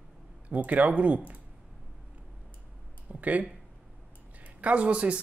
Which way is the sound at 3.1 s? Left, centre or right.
Right.